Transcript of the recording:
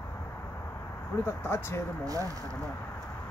咁你打斜嘅望咧，就咁樣。